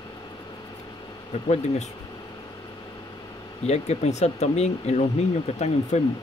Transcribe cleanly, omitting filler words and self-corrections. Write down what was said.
Recuerden eso. Y hay que pensar también en los niños que están enfermos.